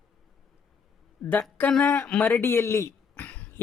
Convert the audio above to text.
ದಕ್ಕನ ಮರಡಿಯಲ್ಲಿ.